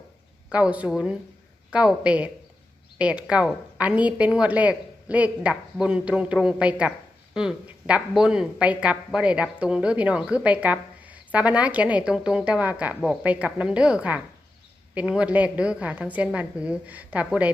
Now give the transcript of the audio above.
90 98 89 อันนี้เป็นงวดแรกเลขดับบนตรงๆไปกลับ ดับบนไปกลับบ่ได้ดับตรงเด้อพี่น้องคือไปกลับสาบนาเขียนให้ตรงๆ แต่ว่ากะบอกไปกลับน้ำเด้อค่ะ เป็นงวดแรกเด้อค่ะ ทั้งเส้นบ้านผือ ถ้าผู้ใด